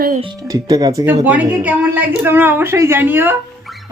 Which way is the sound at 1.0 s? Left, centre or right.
Centre.